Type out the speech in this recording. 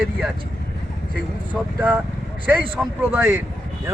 আছে, সেই উৎসবটা সেই সম্প্রদায়ের।